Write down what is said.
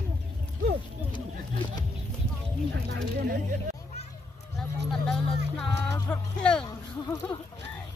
លើបងដល់លើថ្នល់រថភ្លើង។